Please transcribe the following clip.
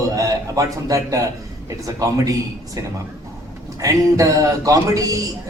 Apart from that, it is a comedy cinema and comedy.